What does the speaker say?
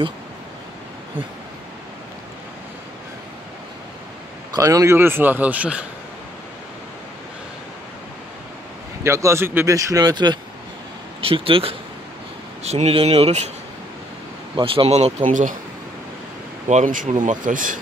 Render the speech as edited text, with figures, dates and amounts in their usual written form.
Kanyonu görüyorsunuz arkadaşlar. Yaklaşık bir 5 kilometre çıktık. Şimdi dönüyoruz. Başlama noktamıza varmış bulunmaktayız.